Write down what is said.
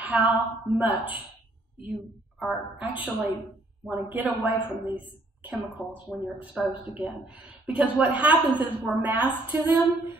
How much you are actually want to get away from these chemicals when you're exposed again. Because what happens is we're masked to them.